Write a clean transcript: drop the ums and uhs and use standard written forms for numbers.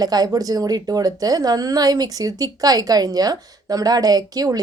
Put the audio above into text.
ഏലക്കായ പൊടിച്ചതും കൂടി ഇട്ട് കൊടുത്ത് നന്നായി മിക്സ് ചെയ്ത് തിക്കായി കഴിഞ്ഞാൽ നമ്മുടെ അടയ്ക്ക് ഉള്ളി.